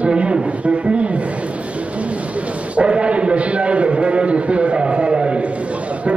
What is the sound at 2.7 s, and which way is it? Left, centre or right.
A man's voice, right.